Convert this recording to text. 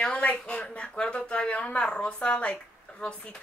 Like, me acuerdo todavía una rosa, like, rosita.